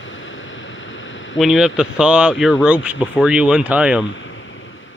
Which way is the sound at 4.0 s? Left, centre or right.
Left.